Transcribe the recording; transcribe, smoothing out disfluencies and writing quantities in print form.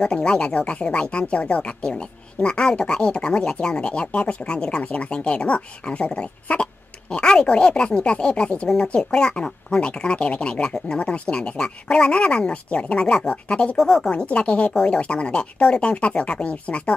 ごとに y が増加する場合、単調増加っていうんです。今、R とか A とか文字が違うので、ややこしく感じるかもしれませんけれども、そういうことです。さて、R イコール A プラス2プラス A プラス1分の9。これが、本来書かなければいけないグラフの元の式なんですが、これは7番の式をですね、まあ、グラフを縦軸方向に1だけ平行移動したもので、通る点2つを確認しますと、